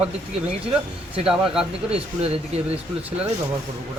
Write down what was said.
দিক থেকে ভেঙেছিল, সেটা আবার গাঁথনি করে স্কুলের এদিকে এবারে স্কুলের ছেলেরাই ব্যবহার করবো। গোটা।